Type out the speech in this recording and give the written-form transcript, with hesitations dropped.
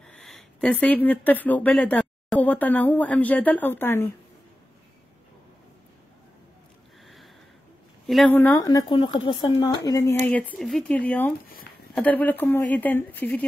إذن سيبني الطفل بلده ووطنه وأمجاد الأوطان. إلى هنا نكون قد وصلنا إلى نهاية فيديو اليوم. أضرب لكم موعدا في فيديو.